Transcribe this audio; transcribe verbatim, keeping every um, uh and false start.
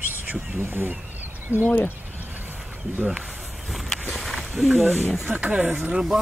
Хочется чего-то другого. Море. Да. Такая, Нет. такая рыбалка.